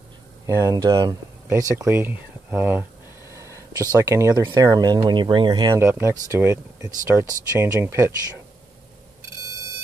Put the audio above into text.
And basically, just like any other theremin, when you bring your hand up next to it, it starts changing pitch.